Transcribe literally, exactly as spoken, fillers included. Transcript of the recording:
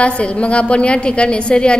असेल. मग आपण या ठिकाणी सरी.